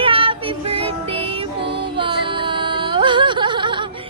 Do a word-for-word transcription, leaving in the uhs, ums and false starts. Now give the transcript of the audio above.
Happy birthday po, Ma'am!